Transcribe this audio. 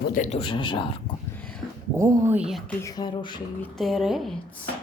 Буде дуже жарко. Ой, який хороший вітерець.